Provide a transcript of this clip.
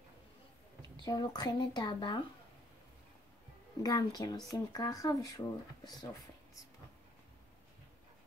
עכשיו לוקחים את הבא, גם כן עושים ככה ושוב בסוף האצבע.